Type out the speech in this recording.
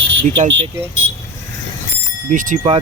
বিকাল থেকে বৃষ্টিপাত।